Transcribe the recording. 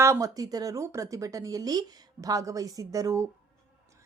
ಮತ್ತಿತರರು ಪ್ರತಿಭಟನೆಯಲ್ಲಿ ಭಾಗವಹಿಸಿದ್ದರು.